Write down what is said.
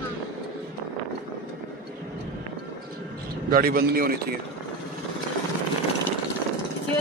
गाड़ी बंद नहीं होनी चाहिए।